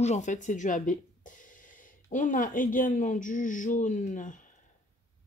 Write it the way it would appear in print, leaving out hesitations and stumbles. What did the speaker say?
En fait, c'est du AB. On a également du jaune.